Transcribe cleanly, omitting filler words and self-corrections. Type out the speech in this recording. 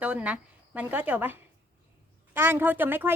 ต้นนะ มันก็จะว่า ก้านเขาจะไม่ค่อย